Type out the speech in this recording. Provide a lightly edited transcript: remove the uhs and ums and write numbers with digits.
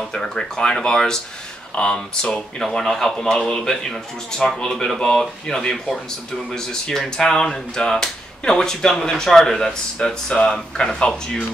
They're a great client of ours. So, you know, why not help them out a little bit? You know, just talk a little bit about, you know, the importance of doing business here in town and, you know, what you've done within Charter that's kind of helped you